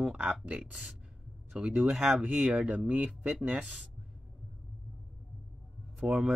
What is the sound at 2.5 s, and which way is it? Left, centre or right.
Speech, right.